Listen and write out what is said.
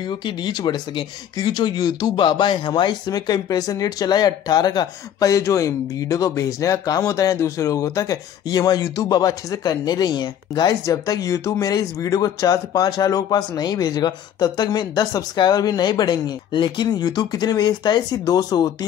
Video की reach बढ़ सके, क्योंकि जो यूट्यूब बाबा है हमारे इस समय का इंप्रेशन रेट चला है 18 का, पर ये जो वीडियो को भेजने का काम होता है दूसरे लोगों तक, ये हमारा यूट्यूब बाबा अच्छे से करने रही हैं। गाइस जब तक यूट्यूब मेरे इस वीडियो को 4 से 5 हज़ार लोगों के पास नहीं भेजेगा तब तक मैं 10 सब्सक्राइबर भी नहीं बढ़ेंगे। लेकिन यूट्यूब कितने भेजता है, सिर्फ 200,